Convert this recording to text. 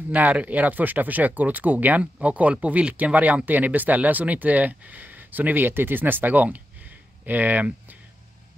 När ert första försök går åt skogen. Ha koll på vilken variant det är ni beställer så ni vet det tills nästa gång.